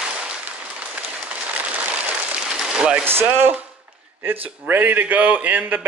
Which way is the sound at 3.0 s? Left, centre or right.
Right.